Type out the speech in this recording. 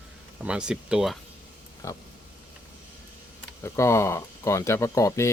ประมาณ 10 ตัว ครับ แล้วก็ก่อนจะประกอบนี่